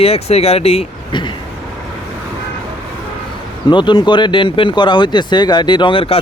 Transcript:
X এই গাড়িটি নতুন করে ডেন্ট পেন্ট করা হইতেছে, গাড়িটির রঙের কাজ।